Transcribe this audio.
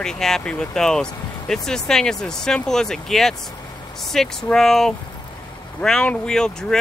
Pretty happy with those. This thing is as simple as it gets. 6-row ground wheel drill.